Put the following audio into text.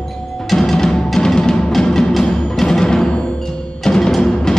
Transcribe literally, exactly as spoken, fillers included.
(no speech)